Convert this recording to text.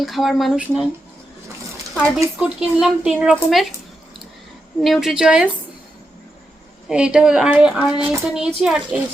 খাওয়ার মানুষ নয়। আর বিস্কুট কিনলাম 3 রকমের, নিউট্রি চয়েস এইটা, আর এইটা নিয়েছি, আর এই।